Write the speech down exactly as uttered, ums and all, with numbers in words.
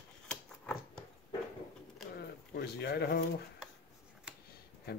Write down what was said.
Uh, Boise, Idaho. And